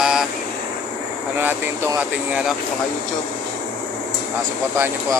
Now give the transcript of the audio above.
Ano natin itong ating ano, mga YouTube. Suportahan niyo po.